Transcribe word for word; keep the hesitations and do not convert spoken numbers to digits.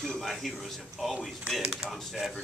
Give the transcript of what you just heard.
Two of my heroes have always been Tom Stafford.